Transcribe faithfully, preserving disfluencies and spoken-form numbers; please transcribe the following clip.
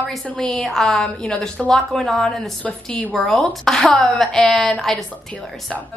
Recently, um, you know, there's a lot going on in the Swiftie world, um, and I just love Taylor, so.